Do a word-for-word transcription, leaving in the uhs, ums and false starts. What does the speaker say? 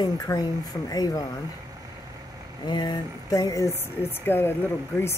Cream from Avon, and thing it's it's got a little greasy.